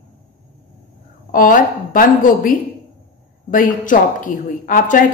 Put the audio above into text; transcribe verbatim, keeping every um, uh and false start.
और बंद गोभी बारीक चॉप की हुई। आप चाहे तो।